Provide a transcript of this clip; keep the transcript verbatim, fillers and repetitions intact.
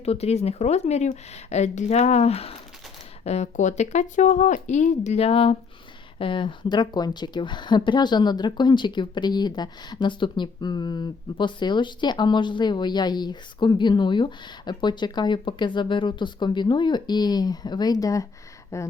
Тут різних розмірів для котика цього і для дракончиків. Пряжа на дракончиків приїде в наступній посилочці, а можливо, я їх скомбіную, почекаю, поки заберу, то скомбіную і вийде.